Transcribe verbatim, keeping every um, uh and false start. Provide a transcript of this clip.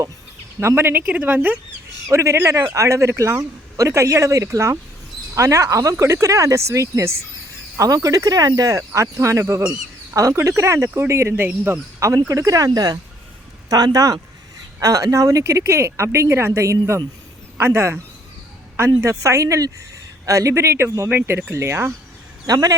நம்ம நினைக்கிறது வந்து ஒரு விரல் அளவு இருக்கலாம், ஒரு கையளவு இருக்கலாம். ஆனால் அவன் கொடுக்குற அந்த ஸ்வீட்னஸ், அவன் கொடுக்குற அந்த ஆத்மானுபவம், அவன் கொடுக்குற அந்த கூடியிருந்த இன்பம், அவன் கொடுக்குற அந்த தான் தான் நான் உனக்கு இருக்கேன் அப்படிங்கிற அந்த இன்பம், அந்த அந்த ஃபைனல் லிபரேட்டிவ் மொமெண்ட் இருக்கு இல்லையா? நம்ம.